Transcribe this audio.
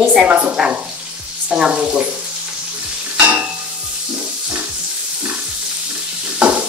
Ini saya masukkan setengah bungkus.